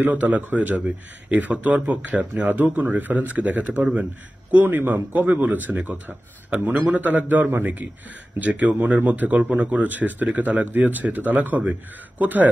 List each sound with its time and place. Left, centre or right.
0.0 s a man's voice: right
5.4 s a man's voice: right